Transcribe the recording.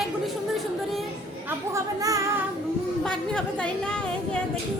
এগুলি সুন্দরী সুন্দরী আপু হবে না ভাগ্নি হবে জানি না। এই যে দেখি।